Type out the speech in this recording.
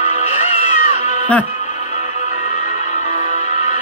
Huh.